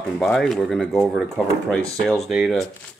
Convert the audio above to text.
By. We're going to go over the CovrPrice sales data.